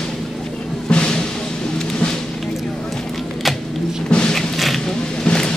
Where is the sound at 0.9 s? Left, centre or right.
Centre.